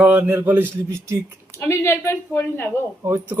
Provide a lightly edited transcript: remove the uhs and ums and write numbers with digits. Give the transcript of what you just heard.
Nail polish, lipstick. আমি nail polish পরি না গো। ওই তো।